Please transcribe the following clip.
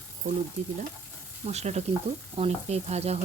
হলুদ দিয়ে দিলাম। মশলাটা কিন্তু অনেকটাই ভাজা।